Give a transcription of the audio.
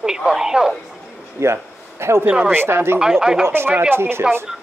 Me for help. Yeah. Help in understanding what the Watchtower teaches.